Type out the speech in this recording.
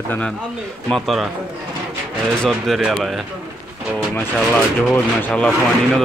Motara. Zor deriya loi. Ó, macállah, juhud, macállah, fuain ín.